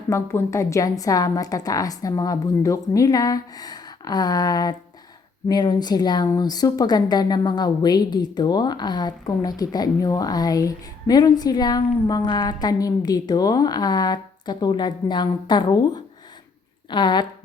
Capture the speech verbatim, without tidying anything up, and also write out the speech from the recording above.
Magpunta dyan sa matataas na mga bundok nila at meron silang supaganda na mga way dito at kung nakita nyo ay meron silang mga tanim dito at katulad ng taro at.